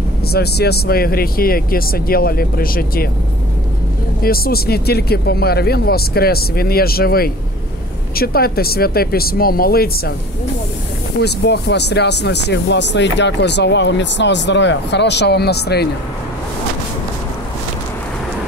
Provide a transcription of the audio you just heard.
За всі свої гріхи, які соділали при житті. Ісус не тільки помер, Він воскрес, Він є живий. Читайте Святе Письмо, моліться. Пусть Бог вас рясно всіх благословить. Дякую за увагу, міцного здоров'я, хорошого вам настроєння.